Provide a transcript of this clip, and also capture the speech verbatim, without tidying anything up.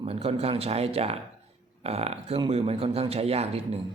มันค่อนข้างใช้จะ เครื่องมือมันค่อนข้างใช้ยากนิดหนึ่ง